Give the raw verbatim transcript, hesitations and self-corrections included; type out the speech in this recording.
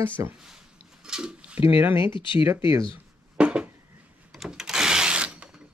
Primeiramente, tira peso.